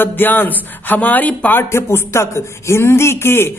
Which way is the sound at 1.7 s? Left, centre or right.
Left.